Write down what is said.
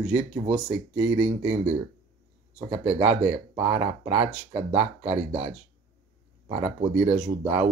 Jeito que você queira entender. Só que a pegada é para a prática da caridade, para poder ajudar.